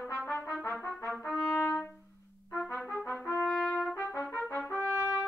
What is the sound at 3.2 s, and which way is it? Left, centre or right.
Trumpet, left.